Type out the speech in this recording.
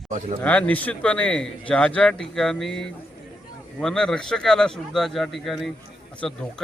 हा, निश्चितपणे ज्या ज्या ठिकाणी वनरक्षकाला सुद्धा ज्या ठिकाणी असा धोका.